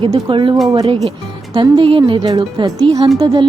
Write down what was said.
ತೆಗೆದುಕೊಳ್ಳುವವರೆಗೆ ತಂದೆಯ ನೆರಳು ಪ್ರತಿ ಹಂತದಲ್ಲೂ.